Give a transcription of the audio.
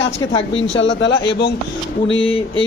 আজকে থাকবে ইনশাআল্লাহ তাআলা। এবং উনি এই